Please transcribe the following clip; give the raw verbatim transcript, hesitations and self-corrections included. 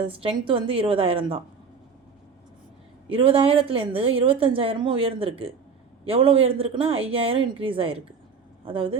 Strength வந்து இருபதாயிரம் தான். இருபதாயிரத்துலேருந்து இருபத்தஞ்சாயிரமும் உயர்ந்திருக்கு. எவ்வளோ உயர்ந்திருக்குன்னா ஐயாயிரம் இன்க்ரீஸ் ஆகிருக்கு. அதாவது.